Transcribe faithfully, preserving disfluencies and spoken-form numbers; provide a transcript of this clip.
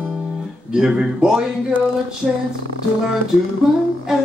Give every boy and girl a chance to learn to write.